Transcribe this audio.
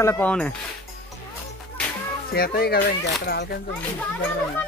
పావునే. చేతాయి కదా, ఇంకెక్కడ ఆలకించ.